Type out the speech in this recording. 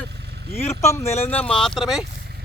ഈർപ്പം നിലനിന്നാൽ മാത്രമേ.